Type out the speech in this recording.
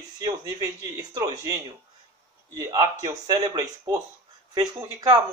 Os níveis de estrogênio e a que o cérebro é exposto fez com que